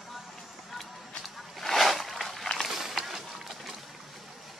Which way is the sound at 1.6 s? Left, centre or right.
Centre.